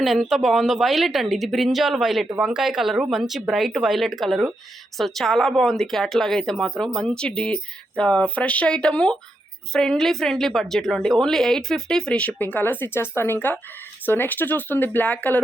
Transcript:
ఎంత బాగుందో. వైలెట్ అండి ఇది, బ్రింజాల్ వైలెట్, వంకాయ కలరు, మంచి bright violet colour. అసలు చాలా బాగుంది క్యాట్లాగ్ అయితే మాత్రం. మంచి fresh item, friendly friendly బడ్జెట్లో అండి. Only 850, free shipping. Colours ఇచ్చేస్తాను ఇంకా. సో నెక్స్ట్ చూస్తుంది బ్లాక్ కలర్.